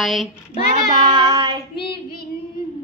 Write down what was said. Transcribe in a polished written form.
Bye bye. Me.